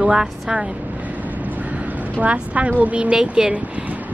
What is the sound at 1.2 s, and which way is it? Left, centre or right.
Vehicle, right.